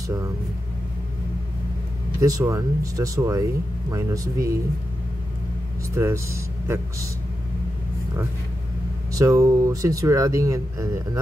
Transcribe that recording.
This one, stress Y minus V stress X. Okay. So since we're adding another